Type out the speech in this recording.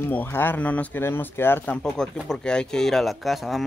Mojar, no nos queremos quedar tampoco aquí porque hay que ir a la casa. Vamos.